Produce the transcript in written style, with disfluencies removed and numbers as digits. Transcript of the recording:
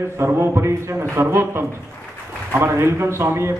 સર્વોપરી છે અને સર્વોત્તમ છે. અમારા નીલકંઠ સ્વામીએ.